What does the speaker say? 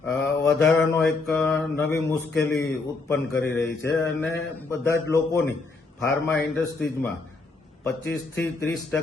વધારાનો એક નવી મુશ્કેલી ઉત્પન્ન કરી રહી છે અને બધા જ લોકોની ફાર્મા ઇન્ડસ્ટ્રીઝમાં 25થી 30%